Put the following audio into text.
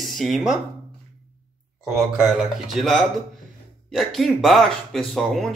Cima, colocar ela aqui de lado. E aqui embaixo, pessoal, onde